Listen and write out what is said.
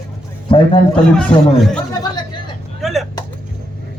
Final ತಲುಪಿಸಲು.